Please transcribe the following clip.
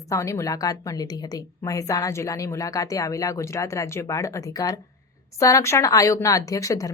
સંસ્થાઓની મુલાકાત પણ લીધી હતી. મહેસાણા જિલ્લાની મુલાકાતે આવેલા ગુજરાત રાજ્ય બાળ અધિકાર સંરક્ષણ આયોગના અધ્યક્ષ.